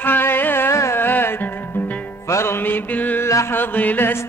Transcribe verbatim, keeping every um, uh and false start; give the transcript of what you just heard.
حياتي، فارمي باللحظ لست.